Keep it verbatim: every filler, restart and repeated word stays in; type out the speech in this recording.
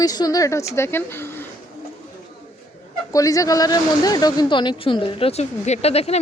খুবই সুন্দর। এটা হচ্ছে দেখেন কলিজা কালারের মধ্যে, এটাও কিন্তু অনেক সুন্দর। এটা হচ্ছে ঘেরটা দেখেন।